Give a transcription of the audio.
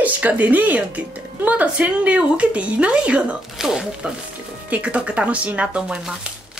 しか出ねえやんけみたいな。まだ洗礼を受けていないがなと思ったんですけど、TikTok 楽しいなと思います。